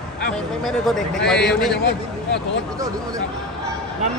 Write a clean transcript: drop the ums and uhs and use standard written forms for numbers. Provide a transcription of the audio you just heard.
ไม่ได้ตัวเด็ก เด็กต่อยดีวันนี้ ก็โทษ นั่น